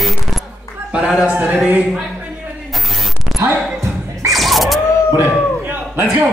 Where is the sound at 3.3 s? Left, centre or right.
Right.